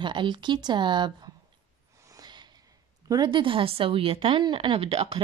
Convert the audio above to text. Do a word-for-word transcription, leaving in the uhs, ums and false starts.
الكتاب. نرددها سوية. أنا بدي أقرأ.